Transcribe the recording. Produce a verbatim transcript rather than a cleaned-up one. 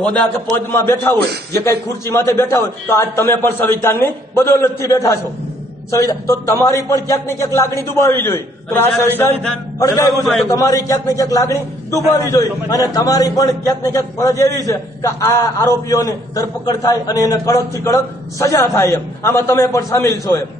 હોદ્દા કે પદમાં બેઠા હોય, જે કઈ ખુરશી માથે બેઠા હોય, તો આજ તમે પણ સંવિધાનની બદૌલતથી બેઠા છો. સંવિધાન તો તમારી પણ ક્યાંક ને ક્યાંક લાગણી દુભાવવી જોઈએ. તો આ સંવિધાન ફડકાવ્યું છે તો તમારી ક્યાંક ને ક્યાંક લાગણી દુભાવવી જોઈએ અને તમારી પણ ક્યાંક ને ક્યાંક ફરજ એવી છે કે આ આરોપીઓને ધરપકડ થાય અને એને કડકથી કડક સજા થાય એમ. આમાં તમે પણ સામેલ છો એમ.